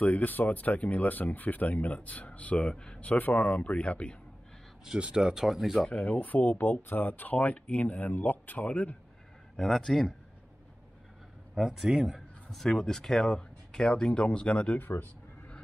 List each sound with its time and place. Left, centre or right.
0.0 s speech: left; by 3.0 s centre
3.0 s speech: left
4.8 s speech: centre
5.9 s speech: left
9.6 s a man's voice: centre
11.5 s speech: centre
12.2 s a man's voice: centre; by 14.8 s left
14.8 s a sound: left